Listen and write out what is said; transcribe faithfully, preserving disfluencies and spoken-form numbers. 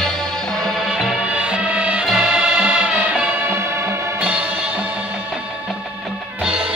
(no speech)